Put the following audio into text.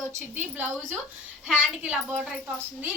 వచ్చింది. బ్లౌజ్ హ్యాండ్కి ఇలా బోర్డర్ అయితే వస్తుంది.